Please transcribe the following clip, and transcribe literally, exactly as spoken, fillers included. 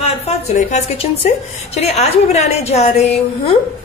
Arfat जुलेखा's kitchen से। चलिए आज मैं बनाने जा रही हूँ।